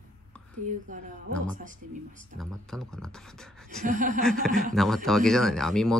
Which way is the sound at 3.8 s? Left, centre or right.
Right.